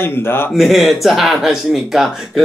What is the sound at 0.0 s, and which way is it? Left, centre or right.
Speech, left.